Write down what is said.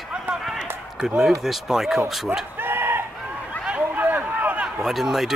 Good move this by Copsewood. Why didn't they do